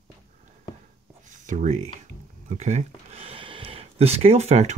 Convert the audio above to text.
3. Okay? The scale factor